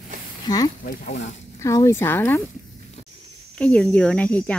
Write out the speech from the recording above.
Hả? Quay sâu nè. Thôi sợ lắm. Cái vườn dừa này thì trồng.